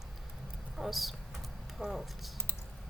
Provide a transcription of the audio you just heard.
Asphalt.